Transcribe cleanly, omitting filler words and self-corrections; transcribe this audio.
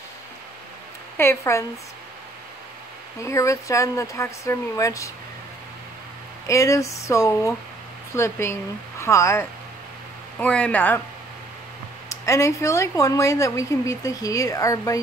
Hey friends, you're here with Jen, the Taxidermy Witch. It is so flipping hot where I'm at, and I feel like one way that we can beat the heat are by